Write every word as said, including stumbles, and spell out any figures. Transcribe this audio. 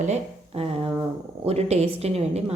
ഒരു ടേസ്റ്റിന് വേണ്ടി.